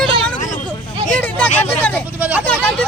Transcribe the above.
வீடு இருந்தா கட்டி தரேன். அதான் கட்டி.